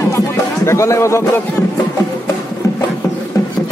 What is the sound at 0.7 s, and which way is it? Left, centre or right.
Speech, left.